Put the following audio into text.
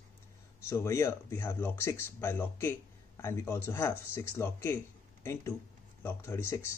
So over here we have log 6 by log k, and we also have 6 log k into log 36.